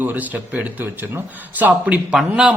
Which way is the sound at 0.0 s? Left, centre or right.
Right.